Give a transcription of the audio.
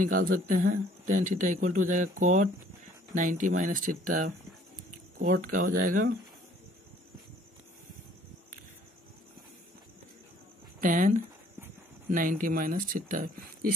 निकाल सकते हैं। Tan theta equal to हो जाएगा cot 90 minus theta, cot का हो जाएगा tan 90 minus theta. इस।